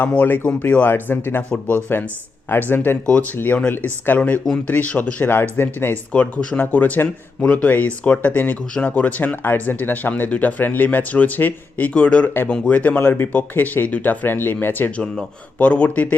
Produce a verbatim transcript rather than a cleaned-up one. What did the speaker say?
আসসালামু আলাইকুম প্রিয় Argentina football fans. Argentine coach Lionel Scaloni উনত্রিশ সদস্যের আর্জেন্টিনা স্কোয়াড ঘোষণা করেছেন। মূলত এই স্কোয়াডটা তিনি ঘোষণা করেছেন আর্জেন্টিনার সামনে দুইটা ফ্রেন্ডলি ম্যাচ রয়েছে, ইকুয়েডর এবং গুয়েতেমালার বিপক্ষে, সেই দুইটা ফ্রেন্ডলি ম্যাচের জন্য। পরবর্তীতে।